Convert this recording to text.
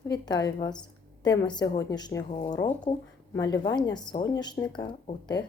Вітаю вас! Тема сьогоднішнього уроку – малювання соняшника у техніці.